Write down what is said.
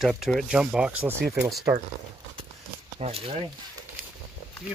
Up to it, jump box. Let's see if it'll start. All right, you ready?